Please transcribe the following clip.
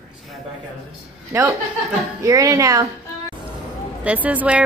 Can I back out of this? Nope. You're in it now. This is where